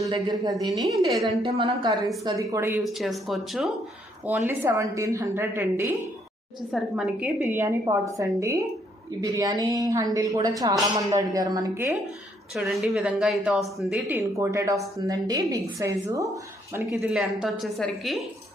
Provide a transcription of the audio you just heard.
దగ్గరికి అదిని, లేదంటే మనం కర్రీస్ అది కూడా యూజ్ చేసుకోవచ్చు. ఓన్లీ 1700 అండి. వచ్చేసరికి మనకి బిర్యానీ పాట్స్ అండి. ఈ బిర్యానీ హండీలు కూడా చాలా మంది అడిగారు మనకి. చూడండి, ఈ విధంగా అయితే వస్తుంది. టిన్ కోటెడ్ వస్తుందండి, బిగ్ సైజు. మనకి ఇది లెంత్ వచ్చేసరికి.